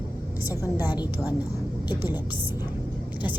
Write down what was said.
Secondary to epilepsy. Kasi